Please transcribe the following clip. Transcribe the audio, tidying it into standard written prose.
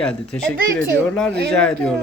Geldi. Teşekkür ediyorlar, rica ediyorlar.